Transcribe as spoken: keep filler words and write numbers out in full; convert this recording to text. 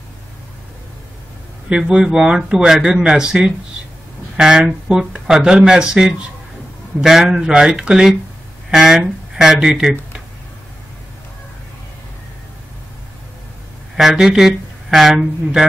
If we want to edit message and put other message, then right click and edit it. Edit it and then.